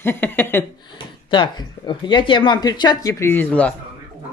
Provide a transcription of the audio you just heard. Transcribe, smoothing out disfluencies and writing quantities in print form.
Так, я тебе, мам, перчатки привезла.